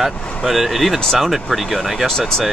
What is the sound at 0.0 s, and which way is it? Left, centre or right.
Speech, centre.